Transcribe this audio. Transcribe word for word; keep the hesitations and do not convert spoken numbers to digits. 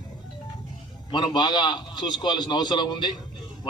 మనం బాగా చూసుకోవాల్సిన అవసరం ఉంది.